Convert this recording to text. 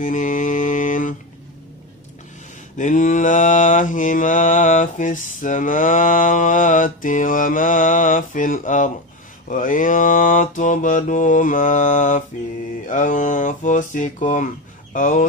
لله ما في السماوات وما في الأرض وإن تبدوا ما في أنفسكم أو.